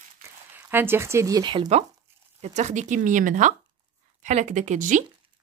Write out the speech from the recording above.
ها انت أختي هذه الحلبة كتاخدي كمية منها بحال هكذا كتجي.